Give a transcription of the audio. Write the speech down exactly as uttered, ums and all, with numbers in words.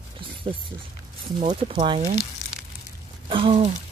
This, this is multiplying. Oh.